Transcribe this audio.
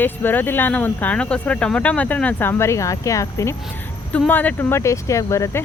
Taste ಬರೋದಿಲ್ಲ ಅನ್ನೋ ಒಂದು ಕಾರಣಕ್ಕೋಸ್ಕರ ಟೊಮೊಟೊ ಮಾತ್ರ ನಾನು ಸಾಂಬಾರಿಗೆ ಹಾಕೇ ಹಾಕ್ತೀನಿ. ತುಂಬ ಅಂದರೆ ತುಂಬ ಟೇಸ್ಟಿಯಾಗಿ ಬರುತ್ತೆ.